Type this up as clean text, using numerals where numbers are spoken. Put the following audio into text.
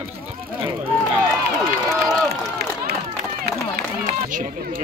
Znači.